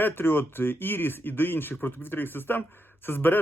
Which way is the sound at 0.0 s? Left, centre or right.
Left.